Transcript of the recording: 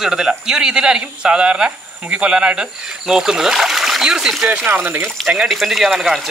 കിട്ടത്തില്ല. ഈ ഒരു രീതിയിലായിരിക്കും സാധാരണ മുക്കി കൊല്ലാനായിട്ട് നോക്കുന്നത്. ഈ ഒരു സിറ്റുവേഷൻ ആണെന്നുണ്ടെങ്കിൽ എങ്ങനെ ഡിഫെൻഡ് ചെയ്യാന്നാണ് കാണിച്ചത്.